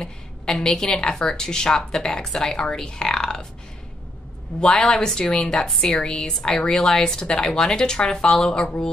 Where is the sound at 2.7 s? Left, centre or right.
Centre.